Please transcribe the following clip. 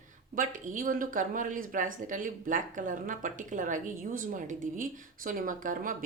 But ಈ ಒಂದು ಕರ್ಮ ರಿಲೀಸ್ ಬ್ರಾಸ್ಲೆಟಲ್ಲಿ ಬ್ಲ್ಯಾಕ್ ಕಲರ್ನ ಪರ್ಟಿಕ್ಯುಲರ್ ಆಗಿ ಯೂಸ್ ಮಾಡಿದ್ದೀವಿ. ಸೊ ನಿಮ್ಮ ಕರ್ಮ.